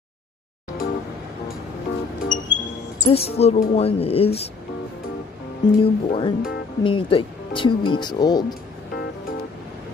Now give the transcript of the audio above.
This little one is newborn, maybe like 2 weeks old.